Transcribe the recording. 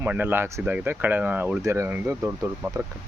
ಮಣ್ಣೆಲ್ಲ ಹಾಕ್ಸಿದಾಗಿದೆ. ಕಳೆ ಉಳಿದಿರೋದ್ರಿಂದ ದೊಡ್ಡ ದೊಡ್ಡ ಮಾತ್ರ.